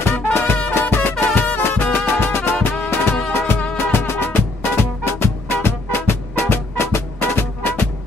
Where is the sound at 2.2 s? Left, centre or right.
Left.